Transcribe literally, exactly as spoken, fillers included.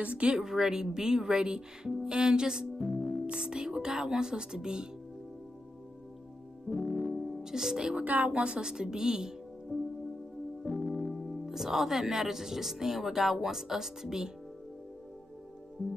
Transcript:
Just get ready, be ready, and just stay where God wants us to be. Just stay where God wants us to be. That's all that matters, is just staying where God wants us to be.